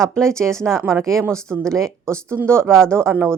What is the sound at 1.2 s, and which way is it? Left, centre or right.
A woman's voice, right.